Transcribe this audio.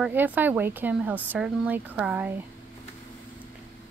For if I wake him he'll certainly cry.